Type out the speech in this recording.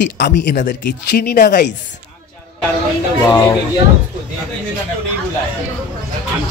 আমি এনাদেরকে চিনি না গাইস। Wow.